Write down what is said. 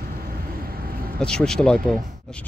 Let's switch to LiPo. Let's